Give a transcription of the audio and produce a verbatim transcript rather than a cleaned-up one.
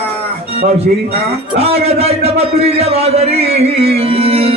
मावशी, आग जायचं मथुरीच्या बाजारी.